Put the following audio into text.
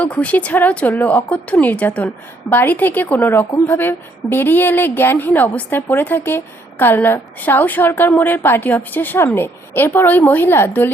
ঘুষি ছাড়াও চলল অকথ্য নির্যাতন। বাড়ি থেকে কোনো রকমভাবে বেরিয়ে এলে জ্ঞানহীন অবস্থায় পড়ে থাকে কালনা সাউ সরকার মোড়ের পার্টি অফিসের সামনে। এরপর ওই মহিলা দলীয়।